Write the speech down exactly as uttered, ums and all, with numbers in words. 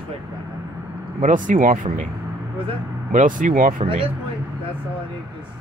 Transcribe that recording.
What else do you want from me? What was that? What else do you want from me? At this point, that's all I need.